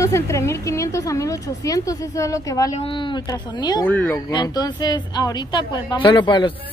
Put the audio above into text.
Entre 1500 a 1800, eso es lo que vale un ultrasonido. Entonces ahorita pues vamos. Solo para los.